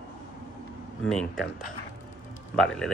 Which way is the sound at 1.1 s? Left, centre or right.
Centre.